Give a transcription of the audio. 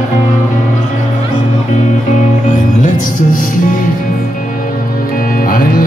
Ein letztes Lied, ein